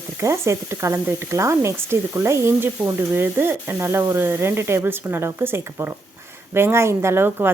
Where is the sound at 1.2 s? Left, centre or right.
Right.